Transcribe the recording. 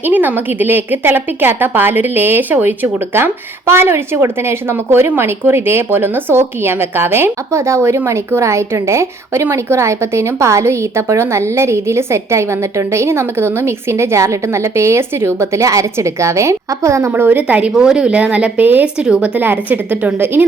ഇനി നമുക്ക് ഇതിലേക്ക് തിളപ്പിക്കാത്ത പാലൊരു ലേശം ഒഴിച്ചു കൊടുക്കാം. പാലൊഴിച്ചു കൊടുത്തതിന് ശേഷം നമുക്ക് 1 മണിക്കൂർ ഇതേപോലെ ഒന്ന് സോക്ക് ചെയ്യാൻ വെക്കാവേ. അപ്പോൾ അതാ 1 മണിക്കൂർ ആയിട്ടുണ്ട്. 1 മണിക്കൂർ ആയപ്പോഴത്തേനും പാലും ഈത്തപ്പഴവും നല്ല രീതിയിൽ സെറ്റായി വന്നിട്ടുണ്ട്. ഇനി നമുക്കിതൊന്ന് മിക്സിന്റെ ജാറിലിട്ട് നല്ല പേസ്റ്റ് രൂപത്തിൽ അരച്ചെടുക്കാവേ. അപ്പോൾ അതാ നമ്മൾ ഒരു തരി പോലും ഇല്ലാതെ നല്ല പേസ്റ്റ് രൂപത്തിൽ അരച്ചെടുത്തിട്ടുണ്ട്. ഇനി